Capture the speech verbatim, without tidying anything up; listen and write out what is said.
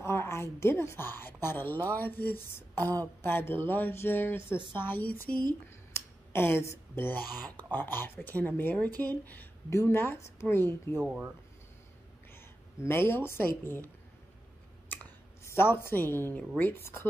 Are identified by the largest, uh, by the larger society as Black or African American, do not bring your Mayo Sapien, Saltine, Ritz.